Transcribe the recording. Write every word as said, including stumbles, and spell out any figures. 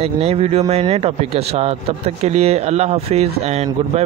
एक नई वीडियो में नए टॉपिक के साथ। तब तक के लिए अल्लाह हाफिज़ and good bye.